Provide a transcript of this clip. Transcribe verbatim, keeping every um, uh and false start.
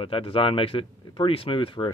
But that design makes it pretty smooth for a